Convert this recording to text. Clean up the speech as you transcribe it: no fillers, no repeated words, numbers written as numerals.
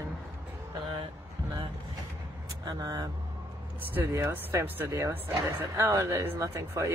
In a studios, film studios, and they said, "Oh, there is nothing for you.